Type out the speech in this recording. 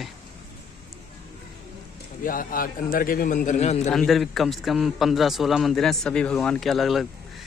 अभी अंदर के भी मंदिर हैं, अंदर भी कम से कम 15-16 मंदिर हैं, सभी भगवान के अलग अलग।